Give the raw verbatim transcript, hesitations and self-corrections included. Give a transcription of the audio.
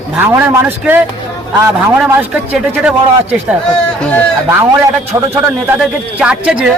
ভাঙড়ের মানুষকে আহ, ভাঙড়ের মানুষকে চেটে চেটে বড় হওয়ার চেষ্টা করছে। আর ভাঙড়ে একটা ছোট ছোট নেতাদেরকে চাচ্ছে যে।